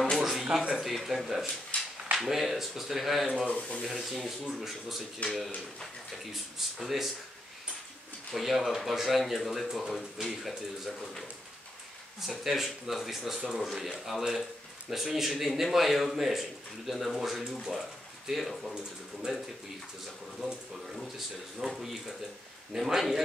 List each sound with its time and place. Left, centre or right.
0.0 s a sound: centre
0.7 s a man's voice: centre
1.7 s a sound: left
2.1 s a man's voice: centre
3.4 s speech: centre
3.8 s a man's voice: centre
6.3 s a man's voice: centre
8.3 s a man's voice: centre
12.2 s a man's voice: centre